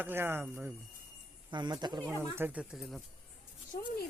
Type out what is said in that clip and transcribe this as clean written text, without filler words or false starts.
ನಾನು ಮತ್ತೆ ಆ ಕಡೆ ಬಂದು ತಡಿ ತಡಿ ತಡಿ. ಸುಮ್ಮನೆ.